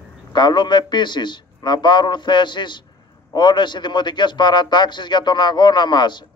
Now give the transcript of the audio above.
Καλούμε επίσης να πάρουν θέσεις όλες οι δημοτικές παρατάξεις για τον αγώνα μας.